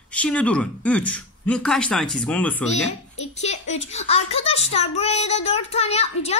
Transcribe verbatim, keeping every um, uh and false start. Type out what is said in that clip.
Şimdi durun. üç. Ne, kaç tane çizgi onu da söyle. bir, iki, üç. Arkadaşlar buraya da dört tane yapmayacağız.